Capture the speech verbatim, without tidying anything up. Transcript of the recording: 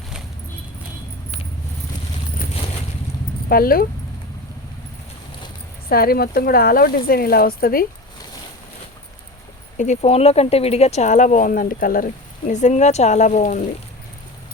పళ్ళు. శారీ మొత్తం కూడా all over design ఇలా వస్తుంది. ఇది ఫోన్లో కంటే విడిగా చాలా బాగుందండి కలర్, నిజంగా చాలా బాగుంది.